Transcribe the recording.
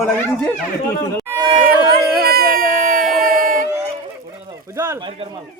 লাগিয়ে দিয়েছে।